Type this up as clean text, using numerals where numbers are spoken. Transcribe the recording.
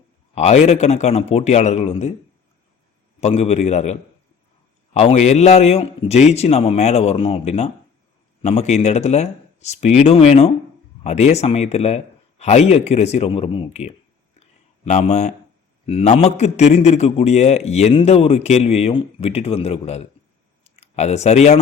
ஆயிரக்கணக்கான போட்டியாளர்கள் வந்து பங்கு பெறுகிறார்கள். அவங்க எல்லாரையும் ஜெயிச்சு நம்ம மேலே வரணும் அப்படின்னா நமக்கு இந்த இடத்துல ஸ்பீடும் வேணும், அதே சமயத்தில் ஹை அக்யூரசி ரொம்ப ரொம்ப முக்கியம். நாம் நமக்கு தெரிந்திருக்கக்கூடிய எந்த ஒரு கேள்வியையும் விட்டுட்டு வந்துடக்கூடாது. அதை சரியான